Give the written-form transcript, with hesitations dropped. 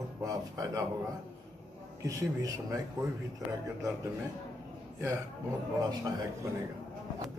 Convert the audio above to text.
बहुत बड़ा फायदा होगा। किसी भी समय कोई भी तरह के दर्द में यह बहुत बड़ा सहायक बनेगा।